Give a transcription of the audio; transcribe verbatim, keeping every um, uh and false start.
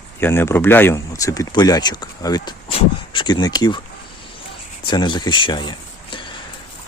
Я не обробляю, це від болячок, а від шкідників це не захищає.